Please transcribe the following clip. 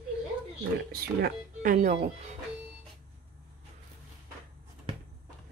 Voilà, celui-là, 1 euro.